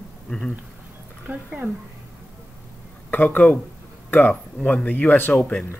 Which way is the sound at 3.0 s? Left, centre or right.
Left.